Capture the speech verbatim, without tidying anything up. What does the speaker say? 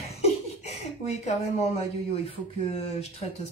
Oui, carrément, ma yo-yo, il faut que je traite.